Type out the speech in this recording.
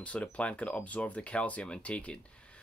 so the plant could absorb the calcium and take it.